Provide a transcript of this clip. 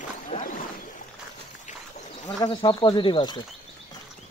আমার কাছে সব পজিটিভ আছে।